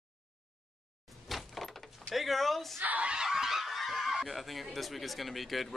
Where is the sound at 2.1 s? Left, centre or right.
Centre.